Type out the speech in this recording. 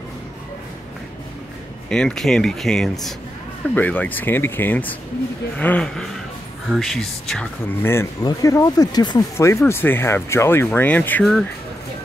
And candy canes. Everybody likes candy canes. Hershey's chocolate mint. Look at all the different flavors they have. Jolly Rancher.